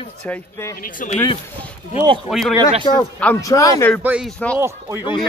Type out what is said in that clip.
You need to leave. Move. Walk, or you're going to get arrested. I'm trying to, but he's not. Walk, or you're going to get